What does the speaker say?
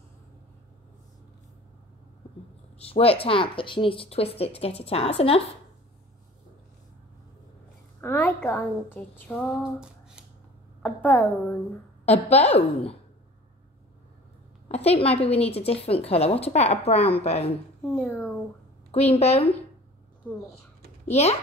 She's worked out that she needs to twist it to get it out. That's enough. I'm going to draw a bone. A bone? I think maybe we need a different colour. What about a brown bone? No. Green bone? Yeah. Yeah?